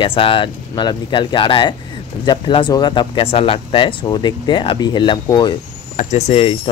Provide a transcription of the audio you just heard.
कैसा मतलब निकल के आ रहा है। जब फ्लैश होगा तब कैसा लगता है, सो देखते हैं। अभी हेडलैम्प को अच्छे से इंस्टॉल।